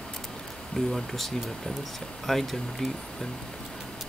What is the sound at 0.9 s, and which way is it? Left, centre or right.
Speech, centre.